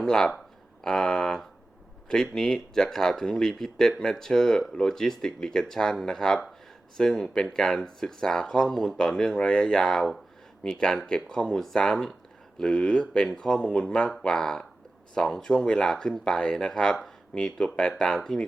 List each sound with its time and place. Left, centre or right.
0.0 s speech: centre